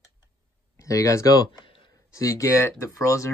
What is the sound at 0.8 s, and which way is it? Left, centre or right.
Speech, left.